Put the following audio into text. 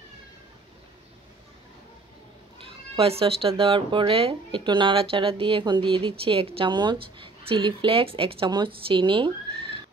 White সসটা দেওয়ার পরে একটু নাড়াচাড়া দিয়ে এখন দিয়ে দিচ্ছি 1 চামচ চিলি ফ্লেক্স, 1 চামচ চিনি।